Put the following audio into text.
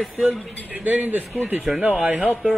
Still dating the school teacher? No, I helped her.